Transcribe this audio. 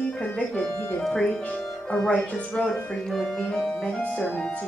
Convicted he did preach a righteous road for you and me. Many sermons he